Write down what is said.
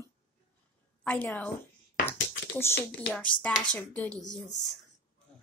I know. This should be our stash of goodies.